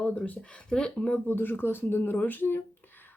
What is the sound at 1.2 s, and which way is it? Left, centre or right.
Speech, left.